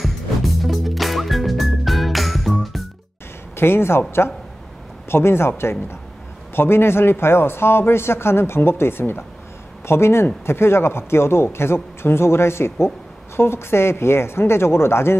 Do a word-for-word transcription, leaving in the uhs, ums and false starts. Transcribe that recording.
개인 사업자, 법인 사업자입니다. 법인을 설립하여 사업을 시작하는 방법도 있습니다. 법인은 대표자가 바뀌어도 계속 존속을 할 수 있고 소득세에 비해 상대적으로 낮은